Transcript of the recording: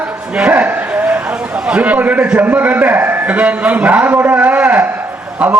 Super கட்டை, செம்ம கட்டை. எதா இருந்தாலும் நான் கூட அவ.